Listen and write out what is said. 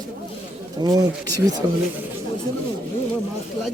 ও কিছু কিছু।